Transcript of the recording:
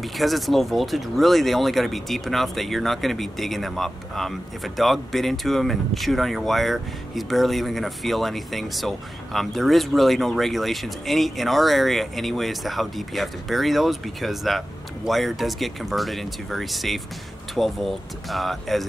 Because it's low voltage, really they only got to be deep enough that you're not going to be digging them up. If a dog bit into him and chewed on your wire, he's barely even going to feel anything. So there is really no regulations in our area anyway as to how deep you have to bury those, because that wire does get converted into very safe 12 volt as